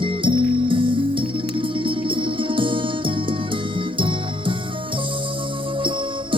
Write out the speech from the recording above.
(no speech)